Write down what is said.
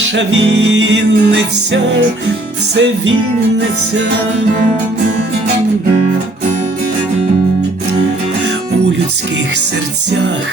Вінниця, це Вінниця. У людських серцях.